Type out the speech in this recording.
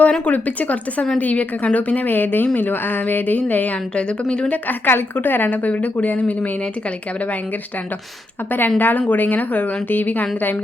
അവനെ കുളിപ്പിച്ച് കുറച്ച് സമയം TV ഒക്കെ കണ്ടു. പിന്നെ വേദയും ലയാണ് കേട്ടോ. ഇതിപ്പോൾ മിലുവിന്റെ കളിക്കൂട്ടുകാരാണ്. അപ്പോൾ ഇവരുടെ കൂടെയാണ് മിലു മെയിനായിട്ട് കളിക്കുക. അവരെ ഭയങ്കര ഇഷ്ടമാണ് കേട്ടോ. അപ്പോൾ രണ്ടാളും കൂടെ ഇങ്ങനെ TV കാണുന്ന ടൈമിൽ.